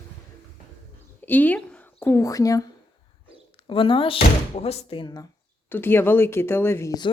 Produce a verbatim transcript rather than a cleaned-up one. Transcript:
І кухня. Вона ж гостинна. Тут є великий телевізор.